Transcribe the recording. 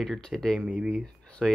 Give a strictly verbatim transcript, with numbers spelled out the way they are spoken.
Later today, maybe. So.